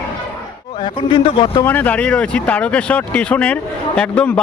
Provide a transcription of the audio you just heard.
এখন কিন্তু বর্তমানে দাঁড়িয়ে রয়েছি তারকেশ্বর স্টেশনের একদম।